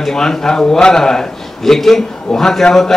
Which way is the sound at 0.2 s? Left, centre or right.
Centre.